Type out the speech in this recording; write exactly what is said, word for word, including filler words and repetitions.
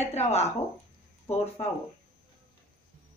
De trabajo, por favor.